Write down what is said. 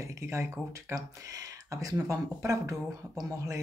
Ikigai koučka, aby jsme vám opravdu pomohli.